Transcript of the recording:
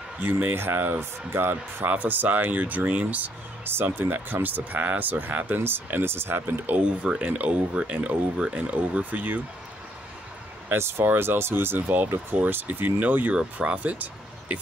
You may have God prophesy in your dreams something that comes to pass or happens, and this has happened over and over and over and over for you. As far as else who is involved, of course, if you know you're a prophet, if